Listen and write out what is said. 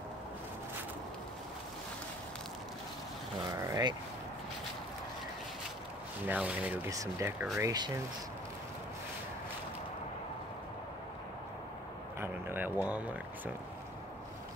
Alright. Now we're gonna go get some decorations. I don't know, at Walmart or something.